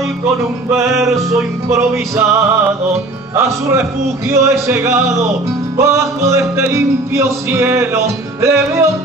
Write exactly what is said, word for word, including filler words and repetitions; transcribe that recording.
Y con un verso improvisado a su refugio he llegado, bajo de este limpio cielo le veo.